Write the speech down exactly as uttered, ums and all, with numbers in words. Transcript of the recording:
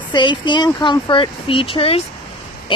Safety and comfort features.